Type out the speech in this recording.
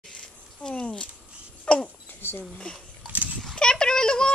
Can I put her in the water?